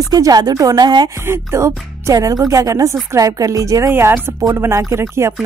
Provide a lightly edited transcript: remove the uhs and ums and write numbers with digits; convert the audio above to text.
इसके जादू टोना है। तो चैनल को क्या करना, सब्सक्राइब कर लीजिए ना यार, सपोर्ट बना के रखिए अपना।